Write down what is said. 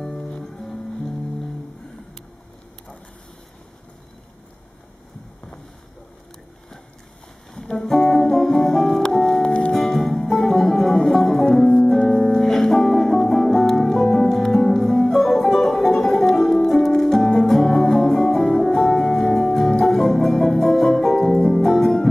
(no speech)